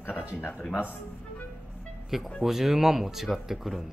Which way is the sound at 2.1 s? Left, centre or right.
Centre.